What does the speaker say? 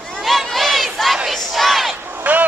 Не бий, захищай!